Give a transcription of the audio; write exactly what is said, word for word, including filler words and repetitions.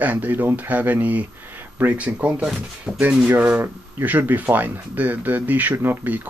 And they don't have any breaks in contact, then you're you should be fine. The, the these should not be.